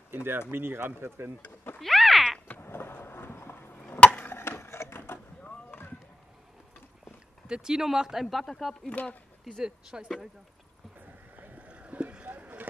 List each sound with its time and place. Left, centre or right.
0.1 s speech: right
1.8 s a sound: centre
2.4 s a sound: left
4.0 s chop: left
4.4 s printer: left
7.4 s speech: centre
8.8 s speech: centre
9.6 s speech: centre
11.3 s boat: right
12.3 s rowboat: right